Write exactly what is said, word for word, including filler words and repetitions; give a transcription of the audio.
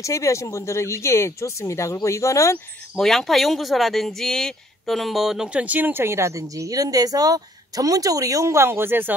재배하신 분들은 이게 좋습니다. 그리고 이거는 뭐 양파 연구소라든지 또는 뭐 농촌진흥청이라든지 이런 데서 전문적으로 연구한 곳에서.